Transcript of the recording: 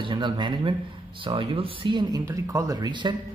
General management. So you will see an entry called the reset.